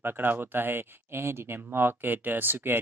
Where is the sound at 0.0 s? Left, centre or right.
Right.